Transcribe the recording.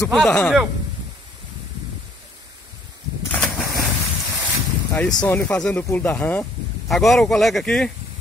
O pulo da rã. Aí Sônio fazendo o pulo da rã. Agora o colega aqui.